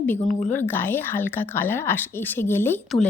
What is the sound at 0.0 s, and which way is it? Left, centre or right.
Speech, centre.